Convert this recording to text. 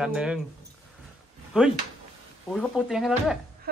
ชั้นหนึ่ง เฮ้ย โอ้ยเขาปูเตียงให้เราด้วย